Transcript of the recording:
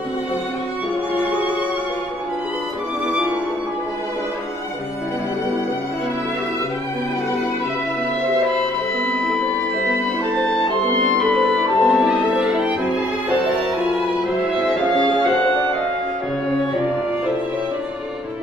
(no speech)